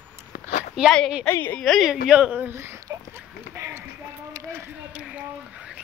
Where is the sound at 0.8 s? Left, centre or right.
Centre.